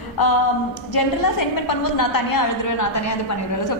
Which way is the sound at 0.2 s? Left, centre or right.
Left.